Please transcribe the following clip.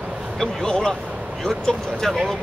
咁如果好啦，如果中場真係攞到。